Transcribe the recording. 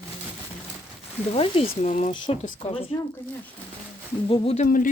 Давай візьмемо, що ти скажеш? Возьмем, конечно. Бо будемо.